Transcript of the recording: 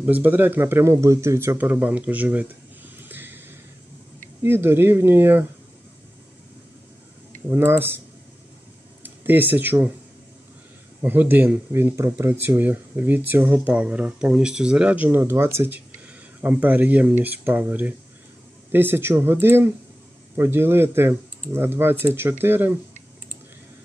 Без батарейок напряму будете від цього павербанку живити. І дорівнює в нас 1000 годин він пропрацює від цього павера. Повністю заряджено, 20 ампер ємність в павері. 1000 годин поділити на 24.